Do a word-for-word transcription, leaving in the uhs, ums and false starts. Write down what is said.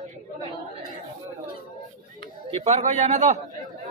Keeper को जाने दो।